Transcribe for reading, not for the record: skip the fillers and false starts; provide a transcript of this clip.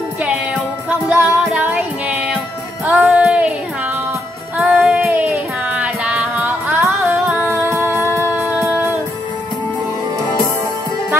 Chèo không lo đói nghèo, ơi hò là hò.